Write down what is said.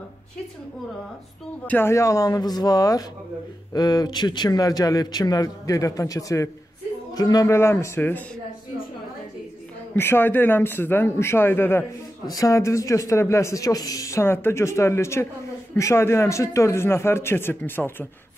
Keçin ora, stol var. Siyahıya alanınız var ki, kimlər gəlib, kimlər qeydiyyatdan keçib. Nömrələmisiniz? Müşahidə eləmisiniz də, müşahidədə sənədinizi göstərə bilərsiniz ki, o sənəddə göstərilir ki, müşahidə eləmisiniz 400 nəfər keçib misal üçün.